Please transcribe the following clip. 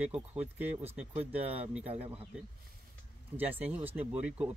को खोद के उसने खुद निकाला वहाँ पे। जैसे ही उसने बोरी को।